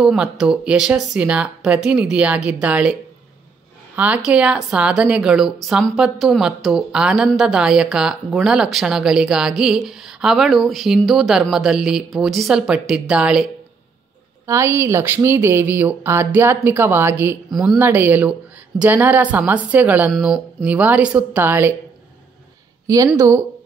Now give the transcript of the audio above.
ಮತ್ತು ಯಶಸ್ಸಿನ ಪ್ರತಿನಿಧಿಯಾಗಿದ್ದಾಳೆ. ಆಕೆಯ ಸಾಧನೆಗಳು, ಸಂಪತ್ತು ಮತ್ತು ಆನಂದದಾಯಕ ಗುಣಲಕ್ಷಣಗಳಿಗಾಗಿ ಅವಳು ಹಿಂದೂ ಧರ್ಮದಲ್ಲಿ ಪೂಜಿಸಲ್ಪಟ್ಟಿದ್ದಾಳೆ. ತಾಯಿ ಲಕ್ಷ್ಮೀದೇವಿಯು ಆಧ್ಯಾತ್ಮಿಕವಾಗಿ ಮುನ್ನಡೆಯಲು ಜನರ ಸಮಸ್ಯೆಗಳನ್ನು ನಿವಾರಿಸುತ್ತಾಳೆ ಎಂದು.